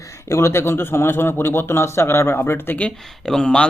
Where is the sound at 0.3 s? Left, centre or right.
Left.